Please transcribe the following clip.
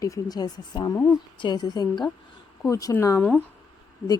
Tiffin చేసేసాము. చేసేసి ఇంకా కూర్చున్నాము.